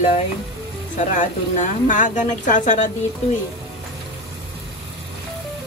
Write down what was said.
Sarado na. Maaga nagsasara dito eh.